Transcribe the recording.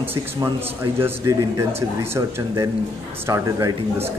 6 months, I just did intensive research and then started writing the script.